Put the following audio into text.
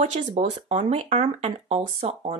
Swatches both on my arm and also on